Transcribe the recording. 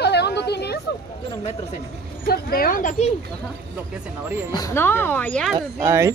¿De dónde tiene eso? Tiene un metro, señor. ¿De dónde aquí? Ajá, lo que es en la orilla. No, allá. Ahí.